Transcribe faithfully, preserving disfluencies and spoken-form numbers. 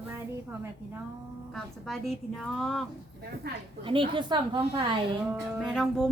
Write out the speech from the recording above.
สบายดีพ่อแม่พี่น้อง กลับสบายดีพี่น้อง อันนี้คือซ่องของไผ่ แม่น้องบุ้ม.